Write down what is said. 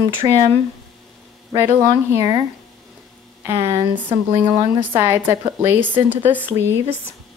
Trim right along here and some bling along the sides. I put lace into the sleeves.